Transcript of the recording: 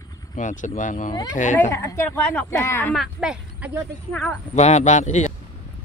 បាទចិត្តបានមក OK អត់ចេះគាត់មកបេះអាម៉ាក់បេះឲ្យយកទៅស្ងោរ បាទបាទអី។